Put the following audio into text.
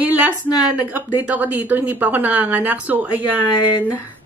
Yung last na nag-update ako dito, hindi pa ako nanganganak. So, ayan.